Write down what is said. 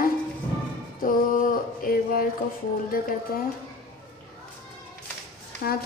तो एक बार इसको फोल्ड करते हैं। हाँ।